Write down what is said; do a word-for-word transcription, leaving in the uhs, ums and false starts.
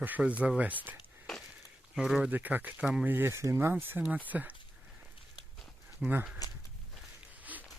Щось завести. Вроде як там і є фінанси на це. На.